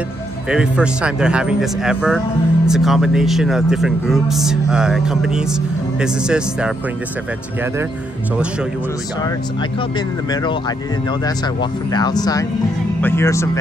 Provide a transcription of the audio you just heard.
Very first time they're having this ever. It's a combination of different groups, companies, businesses that are putting this event together. So let's show you what we got. I come in the middle. I didn't know that, so I walked from the outside. But here are some